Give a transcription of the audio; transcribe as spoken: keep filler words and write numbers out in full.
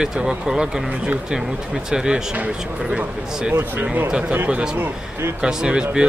Ovako lagano, međutim utakmica je riješena već u prvih dvadesetak minuta, tako da smo kasnije već bili.